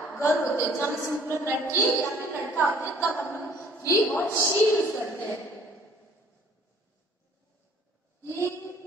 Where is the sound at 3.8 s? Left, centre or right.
Left.